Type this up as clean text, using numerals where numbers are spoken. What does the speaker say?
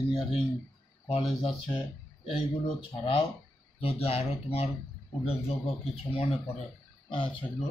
Engineering college আছে। এইগুলো ছাড়াও যদি আরও তোমার উল্লেখযোগ্য কিছু মনে পড়ে, সেগুলো।